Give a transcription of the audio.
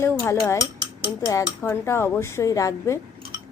ভালো হয়, কিন্তু 1 ঘন্টা অবশ্যই রাখবে।